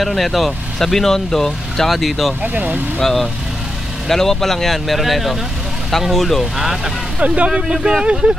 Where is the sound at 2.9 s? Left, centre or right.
Centre.